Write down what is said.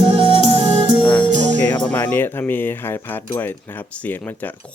โอเคครับประมาณนี้ถ้ามี high pass ด้วยนะครับ เสียงมันจะ